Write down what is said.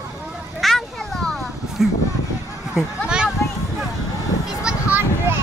Angelo. What number is he? He's 100.